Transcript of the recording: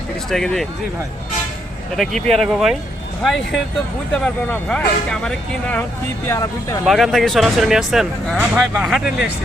30 টাকা কেজি। জি ভাই। এটা কি পেয়ারা গো ভাই? ভাই তো বলতে পারবো না ভাই, আমার কি না কি পেয়ারা বলতে পারবো। বাগান থেকে সরাসরি নিয়ে আসছেন? হ্যাঁ ভাই, হাটে নিয়ে এসছি।